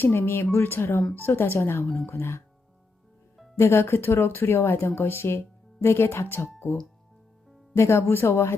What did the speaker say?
신음이 물처럼 쏟아져 나오는구나. 내가 그토록 두려워하던 것이 내게 닥쳤고 내가 무서워하던